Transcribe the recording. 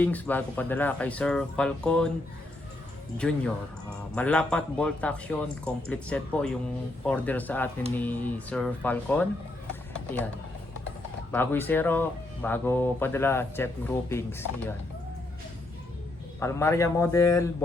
Bago padala kay Sir Falcon Jr. Malapat bolt action, complete set po yung order sa atin ni Sir Falcon. Ayan. Bago zero, bago padala, check groupings. Ayan. Palmaria model.